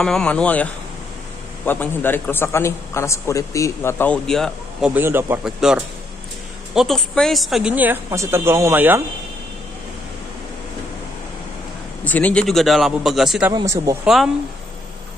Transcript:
Memang manual ya, buat menghindari kerusakan nih, karena security nggak tahu dia mobilnya udah perfect door. Untuk space kayak gini ya, masih tergolong lumayan. Di sini dia juga ada lampu bagasi tapi masih bohlam.